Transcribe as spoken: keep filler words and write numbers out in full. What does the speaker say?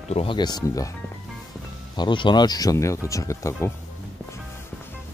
도록 하겠습니다. 바로 전화를 주셨네요. 도착했다고.